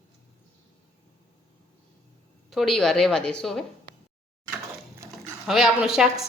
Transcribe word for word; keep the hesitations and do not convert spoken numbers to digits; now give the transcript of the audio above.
થોડી વાર રહેવા દેશું. હવે હવે આપણું શાક.